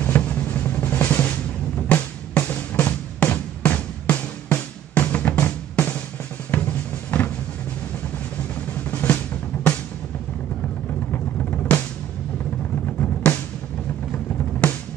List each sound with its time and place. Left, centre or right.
0.0 s drum: left
1.9 s music: left
6.5 s drum: left
8.9 s drum: left
11.1 s vehicle: left
12.8 s drum: left